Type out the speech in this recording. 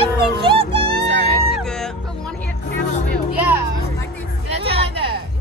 Sorry. You good? Put one hand on the wheel. Yeah. That's like that.